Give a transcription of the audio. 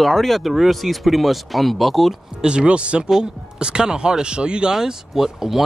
So I already got the rear seats pretty much unbuckled. It's real simple. It's kind of hard to show you guys what one